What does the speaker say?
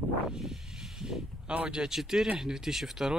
Audi A4 2002.